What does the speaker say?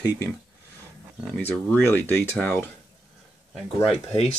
Keep him. He's a really detailed and great piece.